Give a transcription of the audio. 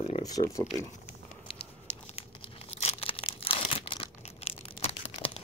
I'm going to start flipping.